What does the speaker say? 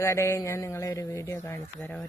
കൂട്ടുകാരെ, ഞാൻ നിങ്ങളെ ഒരു വീഡിയോ കാണിച്ചു തരാം.